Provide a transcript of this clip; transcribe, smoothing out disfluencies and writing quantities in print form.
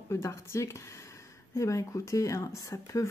d'articles. Eh ben écoutez, hein, ça peut.